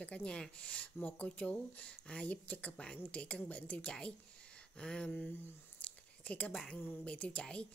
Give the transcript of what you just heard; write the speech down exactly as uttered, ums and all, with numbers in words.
Cho cả nhà một cô chú à, giúp cho các bạn trị căn bệnh tiêu chảy. À, khi các bạn bị tiêu chảy.